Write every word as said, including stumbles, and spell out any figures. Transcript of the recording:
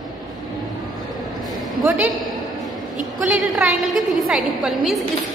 Got it? Equilateral triangle के three side equal means.